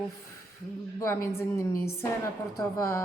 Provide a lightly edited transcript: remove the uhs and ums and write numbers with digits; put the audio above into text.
Była m.in. Syrena Portowa,